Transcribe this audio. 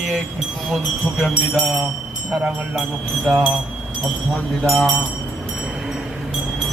기쁨은 두 배입니다. 사랑을 나눕시다. 감사합니다.